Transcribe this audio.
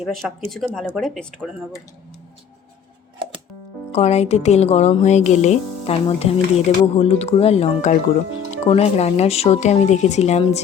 এবার সব কিছুকে ভালো করে পেস্ট করে নেব। কড়াইতে তেল গরম হয়ে গেলে তার মধ্যে আমি দিয়ে দেবো হলুদ গুঁড়ো আর লঙ্কার গুঁড়ো। কোনো এক রান্নার শোতে আমি দেখেছিলাম।